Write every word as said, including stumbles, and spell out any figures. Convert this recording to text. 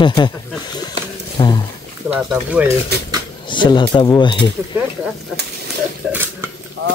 Sala ta buổi. Sala ta buổi.